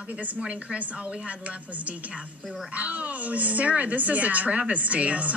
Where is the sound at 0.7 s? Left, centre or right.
Right.